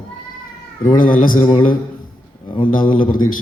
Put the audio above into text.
ഒരുപാട് നല്ല സിനിമകൾ ഉണ്ടാകുന്നുള്ള പ്രതീക്ഷ.